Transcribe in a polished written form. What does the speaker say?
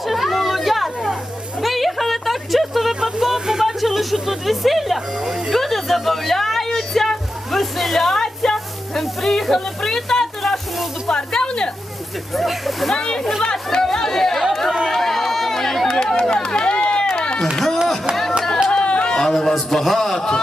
Молодят. Ми їхали так чисто випадково, побачили, що тут весілля. Люди забавляються, веселяться. Ми приїхали привітати нашу молоду пару. Де вони? Ми їх не бачимо. Де вони? Ага. Але вас багато.